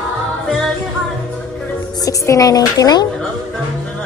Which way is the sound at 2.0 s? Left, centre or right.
Centre.